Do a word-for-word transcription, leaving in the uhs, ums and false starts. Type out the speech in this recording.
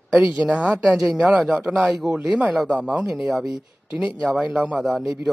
အဲ့ဒီယာဉ်တန်းဟာတန်ချိန်များတာကြောင့်တနာရီကိုလေးမိုင်လောက်သာမောင်းနှင်နေရပြီးဒီနေ့ညပိုင်းလောက်မှသာနေပြည်တော်။